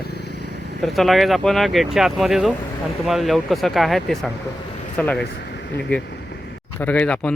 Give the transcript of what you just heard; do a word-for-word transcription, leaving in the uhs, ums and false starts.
तर चला गाईज, आपण गेटच्या आतमध्ये जाऊ आणि तुम्हाला लेआउट कसं काय आहे ते सांगतो. चला गाईज, गेट. तर गाईज, आपण.